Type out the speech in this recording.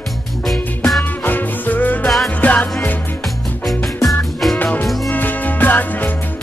I no sir that got it. You know who got it.